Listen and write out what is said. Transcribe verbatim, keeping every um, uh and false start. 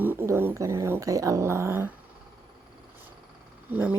Doon ka na lang kay Allah. Mami.